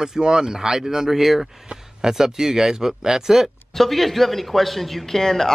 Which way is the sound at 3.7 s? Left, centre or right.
Centre.